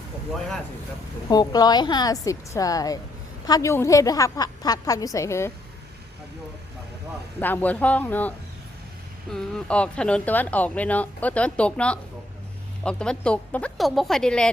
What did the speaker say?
650ครับ 650ใช่พักอยู่กรุงเทพหรือพักอยู่ไสเหรอ พักอยู่บางบัวทอง บางบัวทองเนาะออกถนนตะวันออกเลยเนาะโอ้ตะวันตกเนาะ ตกครับ ออกตะวันตกตะวันตกบ่ค่อยได้แล